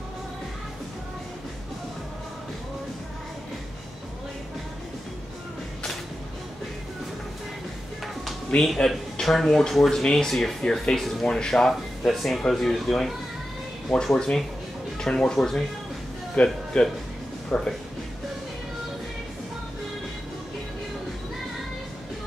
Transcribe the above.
Lean, turn more towards me so your face is more in the shot. That same pose you was doing. More towards me. Turn more towards me. Good, good. Perfect.